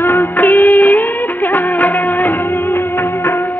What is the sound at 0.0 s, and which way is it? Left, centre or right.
Music of bollywood, left.